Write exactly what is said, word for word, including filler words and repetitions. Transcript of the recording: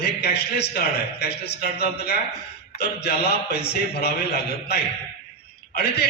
हे cashless card आहे. Cashless कार्डचा अर्थ काय, तर ज्याला पैसे भरावे लागत नाही आणि ते.